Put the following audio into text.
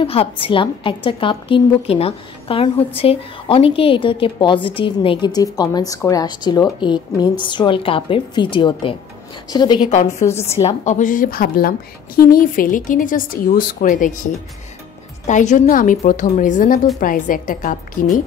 ভাবছিলাম একটা কাপ কিনবো কিনা, কারণ হচ্ছে অনেকে এটাকে positive negative comments করে আসছিল এই মেনস্ট্রুয়াল কাপের ভিডিওতে, সেটা দেখে কনফিউজ ছিলাম। অবশেষে ভাবলাম কিনেই ফেলি, কিনে জাস্ট ইউজ করে দেখি। তাই জন্য আমি প্রথম রিজনেবল প্রাইসে একটা কাপ কিনি।